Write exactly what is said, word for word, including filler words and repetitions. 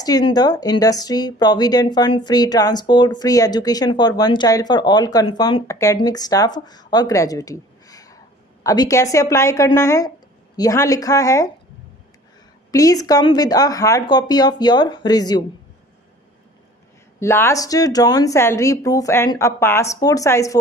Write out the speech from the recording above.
In the industry, provident fund, free transport, free education for one child for all confirmed academic staff और gratuity. अभी कैसे apply करना है, यहाँ लिखा है please come with a hard copy of your resume, last drawn salary proof and a passport size.